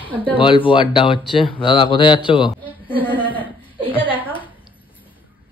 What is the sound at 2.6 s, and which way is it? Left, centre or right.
Speech, centre.